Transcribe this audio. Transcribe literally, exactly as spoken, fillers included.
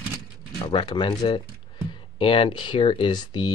uh, recommends it. And here is the